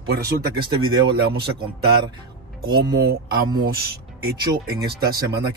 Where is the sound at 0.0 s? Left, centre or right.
Right.